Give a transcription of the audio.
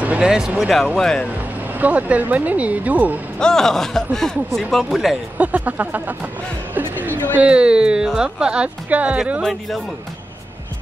Sebenarnya semua dah awal. Kau hotel mana ni? Johor? Ah, Simpang Pulai. Eh, bapak askar tu. Tadi aku mandi lama.